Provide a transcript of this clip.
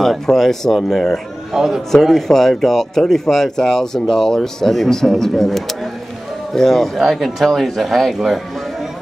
That price on there. Oh, the $35,000. That even sounds better. Yeah. I can tell he's a haggler.